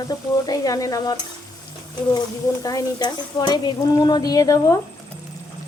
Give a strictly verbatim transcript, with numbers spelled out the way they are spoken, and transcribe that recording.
তো পুরোটাই জানেন আমার পুরো জীবন কাহিনীটা। এরপরে বেগুনগুলো দিয়ে দেবো।